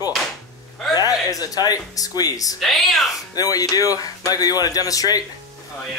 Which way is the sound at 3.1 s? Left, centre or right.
Left.